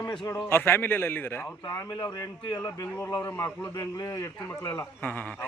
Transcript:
ಅವ್ರ ಫ್ಯಾಮಿಲಿ ಎಲ್ಲ ಎಲ್ಲಿದ್ದಾರೆ? ಅವ್ರ ಫ್ಯಾಮಿಲಿ, ಅವ್ರ ಹೆಂಡತಿ ಎಲ್ಲ ಬೆಂಗಳೂರಲ್ಲಿ, ಅವ್ರ ಮಕ್ಕಳು ಬೆಂಗಳೂರು, ಹೆಂಡತಿ ಮಕ್ಕಳೆಲ್ಲ. ಹಾಂ ಹಾಂ.